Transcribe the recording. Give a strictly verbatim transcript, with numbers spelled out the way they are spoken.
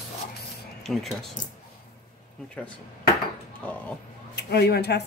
Let me try some. Let me try some. Oh. Oh, you wanna try some?